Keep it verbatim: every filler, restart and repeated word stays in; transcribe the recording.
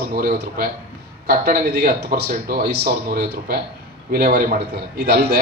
ನೂರೈವತ್ತು ರೂಪಾಯಿ, ಕಟ್ಟಡ ನಿಧಿಗೆ ಹತ್ತು ಪರ್ಸೆಂಟು ಐದು ಸಾವಿರದ ನೂರೈವತ್ತು ರೂಪಾಯಿ ವಿಲೇವಾರಿ ಮಾಡ್ತಾರೆ. ಇದಲ್ಲದೆ.